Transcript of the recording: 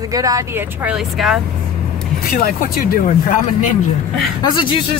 A good idea, Charlie Sky. Be like, what you doing, bro? I'm a ninja. That's what you should.